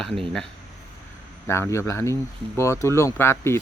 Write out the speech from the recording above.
Ni nah. Daung dio belah ni, bo tulung perati.